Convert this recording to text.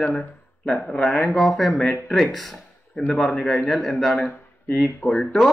അല്ലെ? Rank of A matrix എന്ന് പറഞ്ഞു കഴിഞ്ഞാൽ എന്താണ്? Equal to.